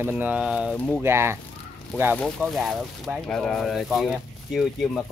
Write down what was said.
Mình mua gà bố có gà bán cho con nha. Chiều chiều mà.